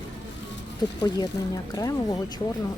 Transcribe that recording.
Тут поєднання кремового, чорного.